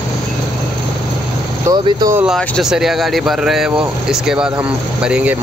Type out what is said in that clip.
तो अभी तो लास्ट सरिया गाड़ी भर रहे हैं वो, इसके बाद हम भरेंगे।